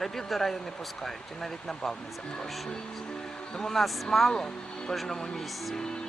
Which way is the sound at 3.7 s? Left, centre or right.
Centre.